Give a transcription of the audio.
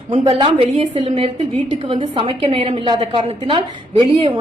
முன்பெல்லாம் வெளியே செல்லும் நேரத்தில் வீட்டுக்கு வந்து சமைக்க நேரம் இல்லாத காரணத்தினால் வெளியே.